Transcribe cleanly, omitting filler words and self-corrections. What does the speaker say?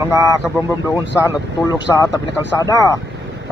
Mga kabrombrom doon sa natutulog sa tabi ng kalsada.